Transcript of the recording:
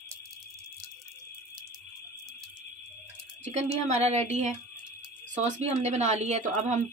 Chicken भी हमारा ready है, सॉस भी हमने बना ली है। तो अब हम